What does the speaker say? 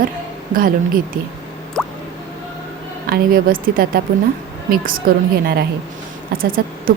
घालून घेते आणि व्यवस्थित आता पुन्हा मिक्स करून घेणार आहे. असाचा.